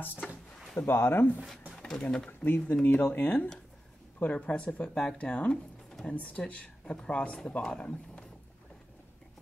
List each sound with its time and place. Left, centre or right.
0.0 s speech: left
1.8 s speech: centre
2.4 s speech: left